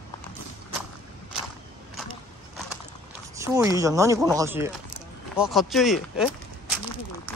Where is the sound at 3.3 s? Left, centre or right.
Centre.